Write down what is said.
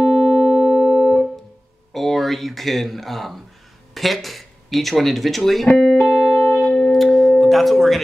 Or you can pick each one individually. But that's what we're gonna